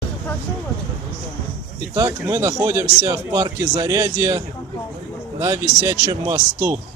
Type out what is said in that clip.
Итак, мы находимся в парке Зарядье на висячем мосту.